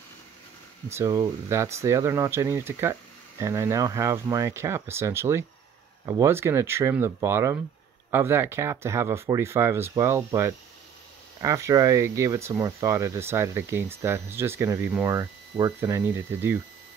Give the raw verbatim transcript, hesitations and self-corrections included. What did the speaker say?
And so that's the other notch I needed to cut, and I now have my cap essentially. I was gonna trim the bottom of that cap to have a forty-five as well, but after I gave it some more thought, I decided against that. It's just gonna be more work than I needed to do.